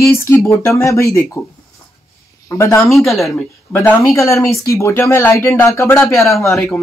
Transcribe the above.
ये इसकी बॉटम है भाई, देखो बादामी कलर में, बादामी कलर में इसकी बॉटम है। Light and dark का बड़ा प्यारा हमारे।